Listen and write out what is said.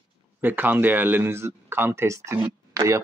Ve kan değerlerinizi, kan testini de.